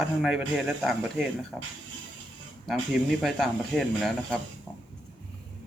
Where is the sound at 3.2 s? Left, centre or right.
Centre.